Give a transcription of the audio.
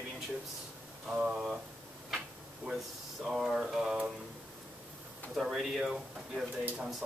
Championships. With our radio, we have the Aaton.